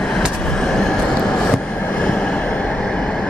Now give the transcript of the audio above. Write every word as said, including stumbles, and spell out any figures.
(no speech)